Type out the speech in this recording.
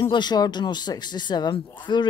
English Ordinal 67, full.